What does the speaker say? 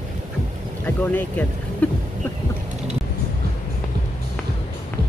I go naked.